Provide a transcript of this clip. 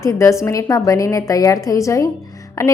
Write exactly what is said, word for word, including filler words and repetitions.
દસ મિનિટમાં બનીને તૈયાર થઈ જાય અને.